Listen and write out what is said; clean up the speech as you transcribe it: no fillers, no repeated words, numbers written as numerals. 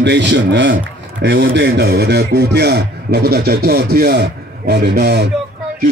Foundation na, ua ntej ntawm uas kuv thiab los puag ta Tsav Choj thiab, nim no.